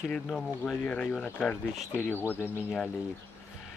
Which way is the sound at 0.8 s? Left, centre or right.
Centre.